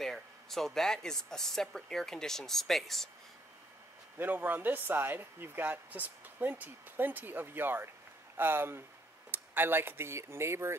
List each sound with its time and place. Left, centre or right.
0.0 s speech: centre
4.2 s speech: right